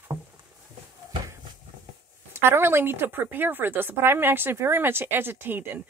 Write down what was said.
I don't really need to prepare for this, but I'm actually very much agitated.